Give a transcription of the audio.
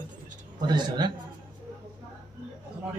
45 টাকা, হ্যাঁ।